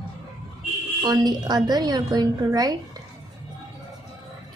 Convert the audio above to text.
On the other you are going to write.